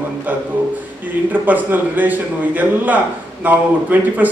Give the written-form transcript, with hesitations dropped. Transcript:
ಅನ್ನುವಂಥದ್ದು, ಈ interpersonal relation, ಇದೆಲ್ಲ ನಾವು 21st.